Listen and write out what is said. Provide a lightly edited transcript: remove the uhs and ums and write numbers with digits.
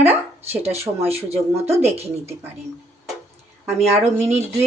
সেটা সময় সুযোগ মতো দেখে নিতে পারেন। আমি আরও মিনিট দুয়েক।